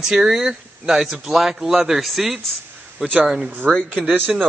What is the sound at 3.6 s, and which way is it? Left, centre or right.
Speech, right.